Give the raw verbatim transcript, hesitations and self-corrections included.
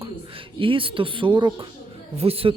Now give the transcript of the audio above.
І сто сорок в висоту.